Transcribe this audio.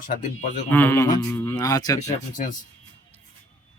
7 দিন পর যখন প্রবলেম হয়, আচ্ছা। এসে আপনি চেঞ্জ।